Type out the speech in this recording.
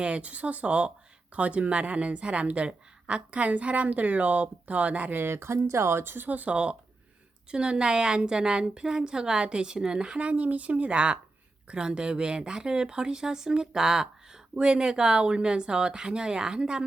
주소서. 거짓말하는 사람들, 악한 사람들로부터 나를 건져 주소서. 주는 나의 안전한 피난처가 되시는 하나님이십니다. 그런데 왜 나를 버리셨습니까? 왜 내가 울면서 다녀야 한단